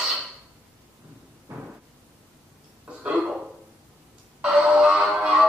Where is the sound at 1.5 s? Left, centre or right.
Right.